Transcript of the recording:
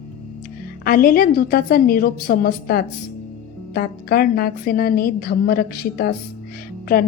आलेल्या दूताचा निरोप समजताच तात्काळ नागसेनाने धम्मरक्षितास.